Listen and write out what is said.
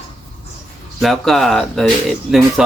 แล้วก็1